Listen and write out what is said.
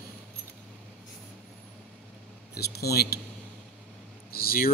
Is 0.0.